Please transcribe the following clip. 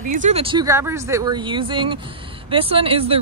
These are the two grabbers that we're using. This one is the